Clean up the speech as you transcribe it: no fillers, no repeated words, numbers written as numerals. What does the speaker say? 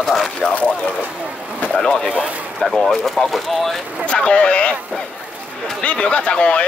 大人一人换掉了，来攞几个？来五个，包括15个，你不要甲15个。